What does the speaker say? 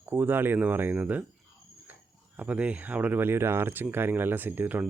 കൂതാളി എന്ന് പറയുന്നത്. അപ്പോൾ ദേ അവിടെ ഒരു വലിയൊരു ആർച്ചും കാര്യങ്ങളെല്ലാം സെറ്റ് ചെയ്തിട്ടുണ്ട്.